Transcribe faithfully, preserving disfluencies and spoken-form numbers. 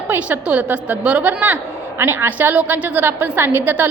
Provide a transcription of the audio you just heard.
पैशात तोलत असतात, बरोबर ना? आणि अशा लोकांच्या जर आपण सान्निध्यात आलो.